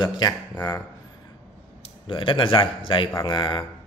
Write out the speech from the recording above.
Nha. Đó. Lưỡi rất là dày, dày khoảng.